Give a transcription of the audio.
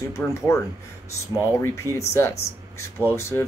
Super important. Small repeated sets, explosive.